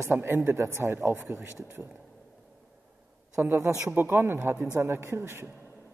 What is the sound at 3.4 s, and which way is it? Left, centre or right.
A man's voice, right.